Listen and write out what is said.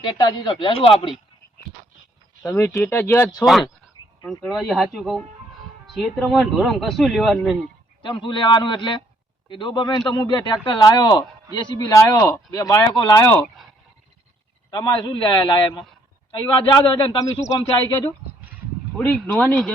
ટેટાજી તો ભેંસું આપણી. તમે ટેટા જેવા જ છો ને, પણ કડવાજી સાચું કહું, ક્ષેત્રમાં ઢોરમ કશું લેવાનું નહીં. ચમ શું લેવાનું એટલે? એ ડોબા તો હું બે ટ્રેક્ટર લાયો, જેસીબી લાયો, બે બાયકો લાયો. તમારે શું લાયા એમાં? એ વાત જાદો એટલે તમે શું કામ છે આવી કેજો. થોડીક નોની.